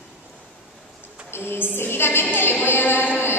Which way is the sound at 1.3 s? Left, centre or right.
Left.